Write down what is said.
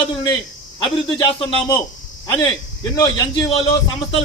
అభివృద్ధి చేస్తున్నాము అని ఎన్నో ఎన్జిఓలు సంస్థలు.